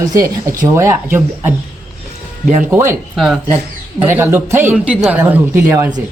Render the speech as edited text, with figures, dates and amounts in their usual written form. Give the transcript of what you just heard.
છે જો વયા જો આ બેંકો હોય ને એટલે દરેક લોપ થઈ લૂંટી જ નાખવાની. એટલે લૂંટી લેવાની છે.